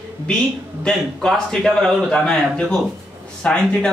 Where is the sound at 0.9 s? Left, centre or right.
Centre.